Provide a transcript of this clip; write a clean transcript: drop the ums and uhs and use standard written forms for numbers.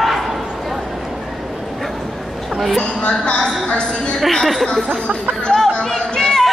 Our senior class council will deliver the farewell address.